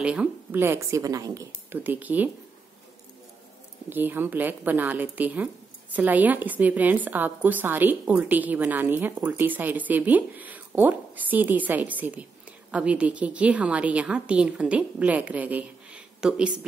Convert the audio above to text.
हम ब्लैक से बनाएंगे। तो देखिए ये हम ब्लैक बना लेते हैं। सिलाइयां इसमें फ्रेंड्स आपको सारी उल्टी ही बनानी है, उल्टी साइड से भी और सीधी साइड से भी। अभी देखिए ये हमारे यहाँ 3 फंदे ब्लैक रह गए हैं, तो इस